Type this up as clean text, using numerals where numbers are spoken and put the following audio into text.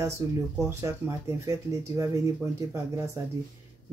Sur le corps chaque matin, faites-le, tu vas venir pointer par grâce à Dieu.